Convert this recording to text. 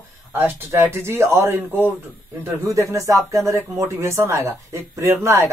Strategy और इनको interview देखने से आपके अंदर एक मोटिवेशन आएगा, एक प्रेरणा आएगा।